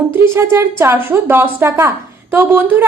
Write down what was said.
29,410 টাকা। তো বন্ধুরা।